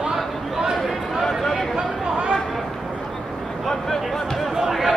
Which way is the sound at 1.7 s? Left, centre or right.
Right.